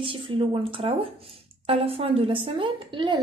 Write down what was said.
في الأول نقراوه à la fin de la semaine. لا.